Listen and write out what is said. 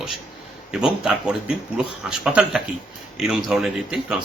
বসে এবং তারপরের দিন পুরো হাসপাতালটাকেই এরকম ধরনের এতে।